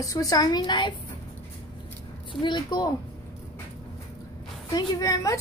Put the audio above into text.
Swiss Army knife. It's really cool. Thank you very much.